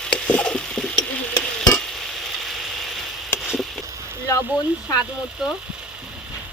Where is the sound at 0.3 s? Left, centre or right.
Centre.